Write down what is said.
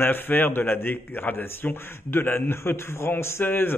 À faire de la dégradation de la note française.